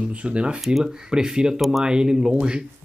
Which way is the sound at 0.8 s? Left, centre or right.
Right.